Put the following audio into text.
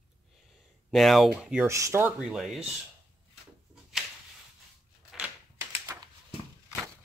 Now, your start relays.